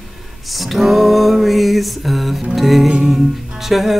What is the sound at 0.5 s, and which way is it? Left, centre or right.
Music, centre.